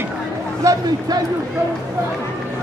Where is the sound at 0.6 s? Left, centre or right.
Right.